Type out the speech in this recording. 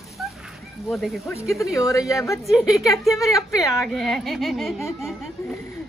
वो देखिए खुश कितनी हो रही है बच्ची, कहती है मेरे अप्पे आ गए हैं।